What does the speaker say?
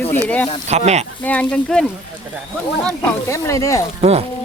พี่เด้ ครับแม่ แม่นกันขึ้นคนมานอนเฝ้าเต็มเลยเด้อ เออ